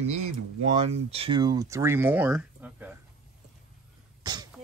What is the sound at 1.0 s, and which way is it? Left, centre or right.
Speech, centre.